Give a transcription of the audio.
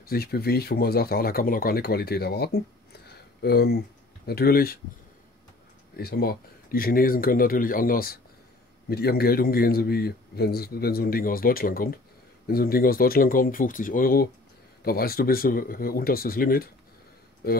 sich bewegt, wo man sagt, ah, da kann man auch keine Qualität erwarten. Natürlich, ich sag mal, die Chinesen können natürlich anders mit ihrem Geld umgehen, so wie wenn so ein Ding aus Deutschland kommt. Wenn so ein Ding aus Deutschland kommt, 50 Euro, da weißt du, bist du unterstes Limit.